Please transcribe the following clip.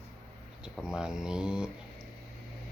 จะประมาณนี้